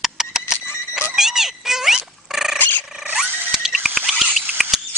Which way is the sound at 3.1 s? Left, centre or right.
Centre.